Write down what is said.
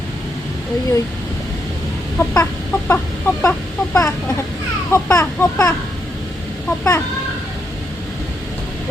Uy, uy. Hoppa, hoppa, hoppa, hoppa. Hoppa, hoppa. Hoppa.